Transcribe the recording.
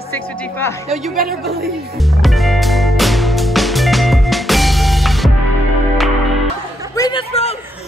6:55. No, you better believe. We just wrote.